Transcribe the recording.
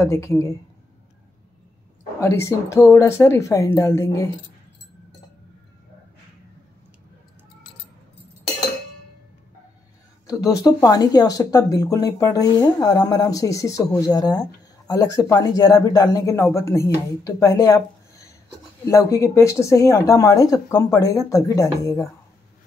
देखेंगे। और इसी में थोड़ा सा रिफाइंड डाल देंगे। तो दोस्तों पानी की आवश्यकता बिल्कुल नहीं पड़ रही है, आराम आराम से इसी से हो जा रहा है। अलग से पानी ज़रा भी डालने की नौबत नहीं आई। तो पहले आप लौकी के पेस्ट से ही आटा मारें, जब कम पड़ेगा तभी डालिएगा।